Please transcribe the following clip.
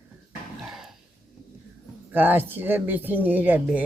ಕಾಸಿದ ಬಿಸಿ ನೀರ.